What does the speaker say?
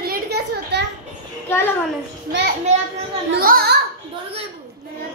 Lead कैसे होता है? क्या लगाना है? मैं अपना लगाओ। दोनों।